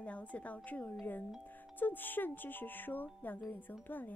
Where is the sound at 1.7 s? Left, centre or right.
Left.